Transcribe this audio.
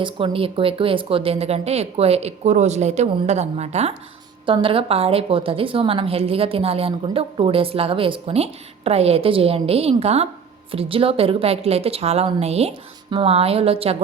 వేసుకోండి, ఎక్కువ ఎక్కువ వేసుకోవద్దు, ఎందుకంటే ఎక్కువ ఎక్కువ రోజులైతే ఉండదన్నమాట, తొందరగా పాడైపోతుంది. సో మనం హెల్తీగా తినాలి అనుకుంటే ఒక 2 డేస్ లాగా వేసుకొని ట్రై అయితే చేయండి. ఇంకా ఫ్రిడ్జ్లో పెరుగు ప్యాకెట్లు అయితే చాలా ఉన్నాయి. మా మామయ్య వచ్చాక.